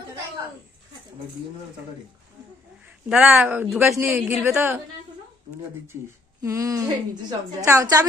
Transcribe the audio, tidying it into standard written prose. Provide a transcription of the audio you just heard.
দাঁড়া, ঢুকাস নি, গিলবে তো। দিচ্ছিস। চাও চাবি।